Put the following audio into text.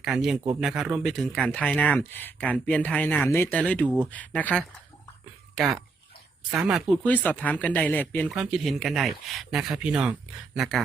การเลี้ยงกบนะคะรวมไปถึงการถ่ายน้ำการเปลี่ยนถ่ายน้ำในแต่ละฤดูนะคะ กะ สามารถพูดคุยสอบถามกันได้แลกเปลี่ยนความคิดเห็นกันได้นะคะพี่น้องแล้วก็